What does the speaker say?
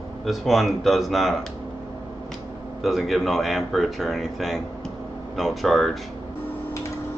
This one doesn't give no amperage or anything, no charge.